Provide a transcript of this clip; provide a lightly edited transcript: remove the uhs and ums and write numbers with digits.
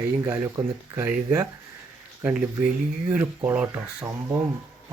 കൈയും കാലൊക്കെ ഒന്ന് കഴുകുക. കണ്ടില്ലേ, വലിയൊരു കുളം കേട്ടോ സംഭവം.